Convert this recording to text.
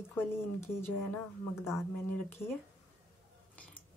Equally इनकी जो है ना मकदार मैंने रखी है।